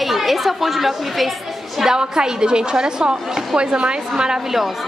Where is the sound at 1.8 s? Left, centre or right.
Right.